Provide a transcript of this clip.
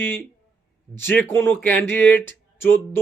যে কোনো ক্যান্ডিডেট 14।